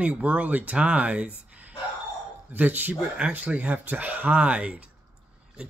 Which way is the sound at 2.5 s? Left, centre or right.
Right.